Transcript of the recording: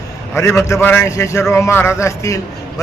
हरिभक्तपरायण शेषराव महाराज असतील.